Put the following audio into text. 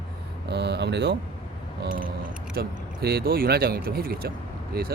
아무래도 좀 그래도 윤활작용을 좀 해주겠죠. 그래서.